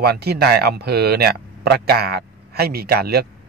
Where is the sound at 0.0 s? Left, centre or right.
Right.